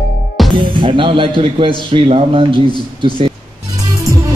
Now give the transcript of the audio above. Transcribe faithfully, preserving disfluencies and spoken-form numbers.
I'd now like to request Sri Lamnan ji to say.